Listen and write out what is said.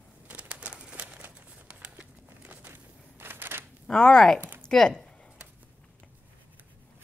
All right, good.